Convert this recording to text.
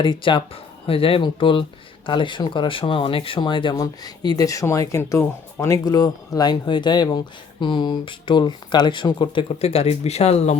গাড়ির চাপ হয়ে যায় এবং টোল কালেকশন করার সময় অনেক সময়, যেমন ঈদের সময় কিন্তু অনেকগুলো লাইন হয়ে যায় এবং টোল কালেকশন করতে করতে গাড়ির বিশাল লম্বা।